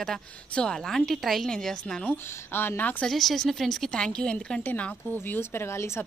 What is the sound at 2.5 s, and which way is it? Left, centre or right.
Speech, left.